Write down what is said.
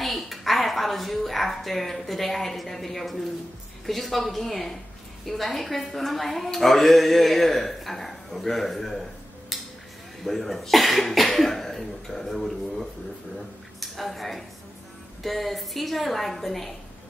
Think I had followed you after the day I had did that video with Nunu. Cause you spoke again. He was like, "Hey, Crystal," and I'm like, "Hey." Oh, yeah. Okay. Oh, God, yeah. But you know, she cool, so I ain't gonna count that what it was, for real, for real. Okay. Does TJ like Benet?